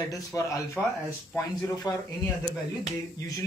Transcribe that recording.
That is for alpha as 0.0 for any other value, they usually.